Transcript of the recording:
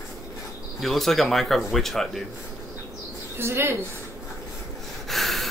Dude, it looks like a Minecraft witch hut, dude. Because it is.